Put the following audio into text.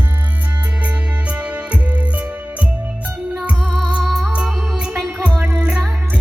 น้องเป็นคนรัก